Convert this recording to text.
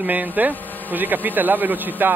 Così capite la velocità.